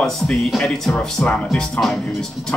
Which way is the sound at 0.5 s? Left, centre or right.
Centre.